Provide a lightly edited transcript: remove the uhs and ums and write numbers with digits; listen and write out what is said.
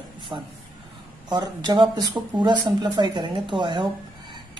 1। और जब आप इसको पूरा सिंप्लीफाई करेंगे तो I hope.